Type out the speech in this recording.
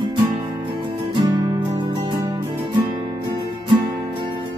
(no speech)